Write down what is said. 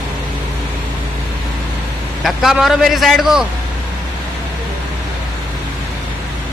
धक्का मारो मेरी साइड को।